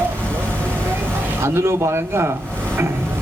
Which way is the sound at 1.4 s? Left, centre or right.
Right.